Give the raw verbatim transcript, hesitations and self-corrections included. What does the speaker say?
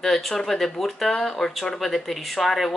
The ciorbă de burtă or ciorbă de perișoare.